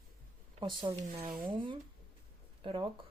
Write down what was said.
Ossolineum, rok.